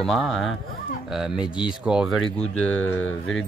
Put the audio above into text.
Thomas. Hein. Mehdi score very good, very.